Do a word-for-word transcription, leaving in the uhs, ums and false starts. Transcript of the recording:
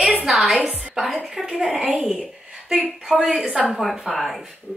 It is nice, but I don't think I'd give it an eight. I think probably a seven point five.